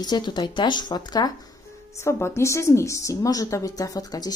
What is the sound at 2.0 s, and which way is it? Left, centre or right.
Speech, left.